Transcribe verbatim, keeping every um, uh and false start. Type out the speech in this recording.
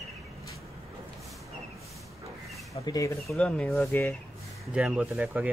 අපිට ඒකට පුළුවන් මේ වගේ ජෑම් බෝතලයක් වගේ.